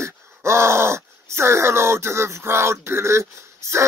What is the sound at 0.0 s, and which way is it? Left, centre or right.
Speech, right.